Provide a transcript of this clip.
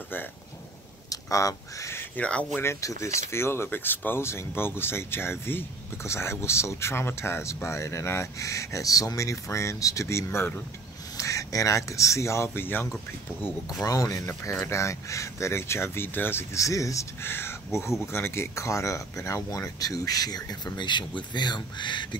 That. You know, I went into this field of exposing bogus HIV because I was so traumatized by it, and I had so many friends to be murdered, and I could see all the younger people who were grown in the paradigm that HIV does exist, who were going to get caught up, and I wanted to share information with them to